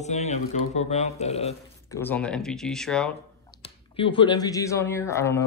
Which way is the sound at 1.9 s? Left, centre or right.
Centre.